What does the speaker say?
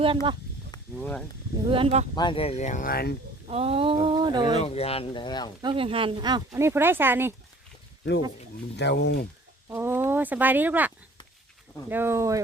เพื่อนบ่ อยู่ อยู่เพื่อนบ่ มาแต่อย่างนั้น โอ้โดย ลูกยานแล้ว ลูกยังหันเอ้าอันนี้ผู้ได้สานี่ ลูกตะวง โอ้สบายดีลูกละโดย